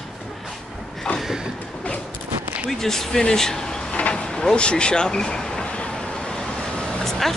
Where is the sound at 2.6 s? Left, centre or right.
Centre.